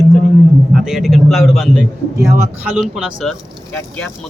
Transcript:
आता या ठिकाणी प्लायवूड बांधलंय, ती हवा खालून पुन्हा सर या गॅप.